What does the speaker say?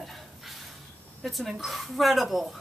It's an incredible